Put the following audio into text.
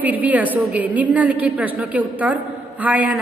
फिर भी हंसोगे। निम्नलिखित प्रश्नों के उत्तर हाँ या।